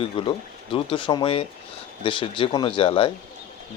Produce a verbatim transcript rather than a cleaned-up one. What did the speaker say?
গুলো দ্রুত সময়ে দেশের যে কোনো জেলায়।